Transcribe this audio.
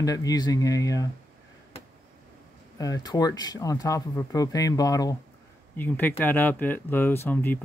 End up using a torch on top of a propane bottle. You can pick that up at Lowe's, Home Depot.